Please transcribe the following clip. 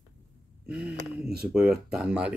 No se puede ver tan mal.